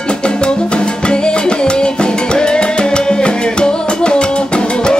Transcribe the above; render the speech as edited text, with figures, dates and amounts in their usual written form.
Quiten todo. Oh, oh, oh.